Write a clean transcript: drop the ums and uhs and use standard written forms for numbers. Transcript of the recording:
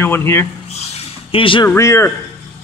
One here. Here's your rear.